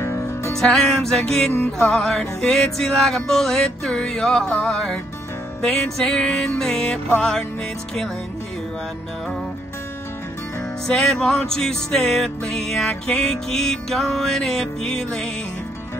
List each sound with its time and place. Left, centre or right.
0.0 s music: left
0.5 s music: centre
10.9 s music: centre